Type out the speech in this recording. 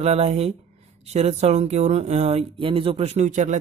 आहे. शरद साळुंकेवरून यांनी जो प्रश्न विचारला.